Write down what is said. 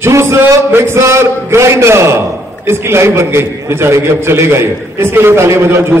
Juicer, mixer, grinder, इसकी life बन गई बेचारे की, अब चलेगा ये। इसके लिए तालियां बजाओ।